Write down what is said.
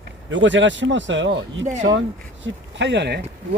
요거 제가 심었어요. 2018년에.